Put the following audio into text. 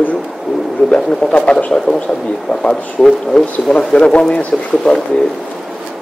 Hoje o Gilberto me contou a parte da história que eu não sabia, a parte do soco. Então, eu, segunda-feira, vou amanhecer no escritório dele.